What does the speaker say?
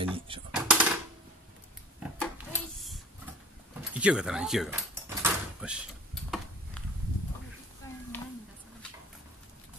に。勢いが足らない、勢いが。よし。